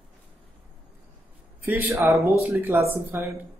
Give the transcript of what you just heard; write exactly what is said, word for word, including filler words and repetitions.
Fish are mostly classified.